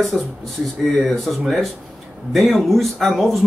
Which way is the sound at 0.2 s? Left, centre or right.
Centre.